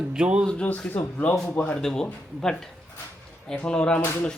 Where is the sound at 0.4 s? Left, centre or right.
Centre.